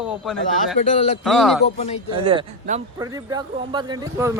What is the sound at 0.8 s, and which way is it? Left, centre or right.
Speech, left.